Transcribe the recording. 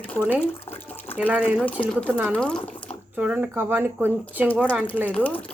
పెట్టుకొని ఇలా నేను చిలుకుతున్నాను. చూడండి, కవ్వానికి కొంచెం కూడా అంటలేదు.